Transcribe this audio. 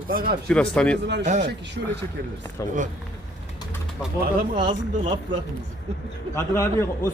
Bak abi, Biraz tane- kırmızıları şu şekil şöyle çekebilirsin. Tamam. Bak orada Adamın ağzında laf bırakmıyoruz. Kadir abi o.